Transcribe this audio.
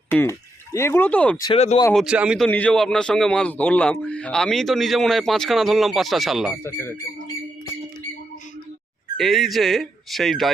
এগুলো তো ছেড়ে দেওয়া হচ্ছে। আমি তো নিজেও আপনার সঙ্গে মাছ ধরলাম, আমি তো নিজে মনে হয় পাঁচখানা ধরলাম, পাঁচটা ছাড়লাম। এই যে সেই।